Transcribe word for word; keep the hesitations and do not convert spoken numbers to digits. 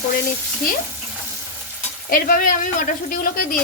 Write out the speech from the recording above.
করে নিচ্ছি। এরপরে আমি মটরশুঁটিগুলোকে দিয়ে।